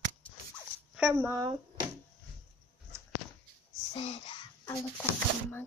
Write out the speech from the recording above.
Her mom said I look like a monkey.